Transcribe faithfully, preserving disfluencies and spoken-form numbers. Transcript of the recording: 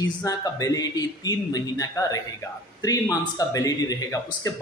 Visa का validity तीन महीना का रहेगा, थ्री मंथ्स का वैलिडिटी रहेगा। उसके।